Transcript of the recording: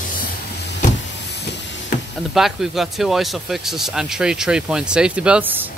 In the back we've got two ISOFIXes and three 3-point safety belts.